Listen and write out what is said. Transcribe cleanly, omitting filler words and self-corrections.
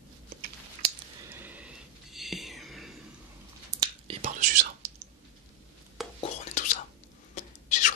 Et par-dessus ça, pour couronner tout ça, j'ai choisi.